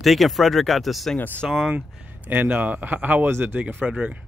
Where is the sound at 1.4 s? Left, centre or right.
Centre.